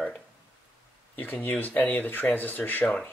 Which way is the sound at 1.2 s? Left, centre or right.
Left.